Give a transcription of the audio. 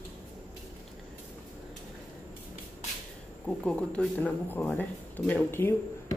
Cocoa को तो इतना बुखार है तो मैं उठी हूँ।